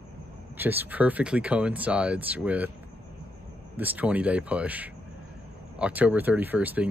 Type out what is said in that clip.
Just perfectly coincides with this 20-day push. October 31st being